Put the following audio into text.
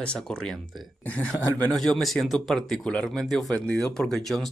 Esa corriente. Al menos yo me siento particularmente ofendido porque John